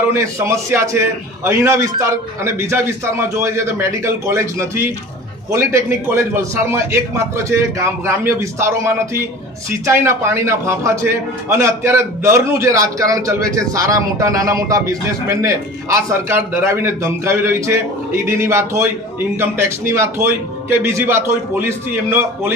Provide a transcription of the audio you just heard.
સમસ્યા છે. અહીંના વિસ્તાર અને બીજા વિસ્તારમાં જોવા જઈએ તો મેડિકલ કોલેજ નથી. પોલિટેકનિક કોલેજ વલસાડમાં એકમાત્ર છે, ગ્રામ્ય વિસ્તારોમાં નથી. સિંચાઈના પાણીના ફાંફા છે અને અત્યારે ડરનું જે રાજકારણ ચલવે છે, સારા મોટા નાના મોટા બિઝનેસમેનને આ સરકાર ડરાવીને ધમકાવી રહી છે. ઈડીની વાત હોય, ઇન્કમ ટેક્સની વાત હોય કે બીજી વાત હોય, પોલીસથી એમનો પોલીસ.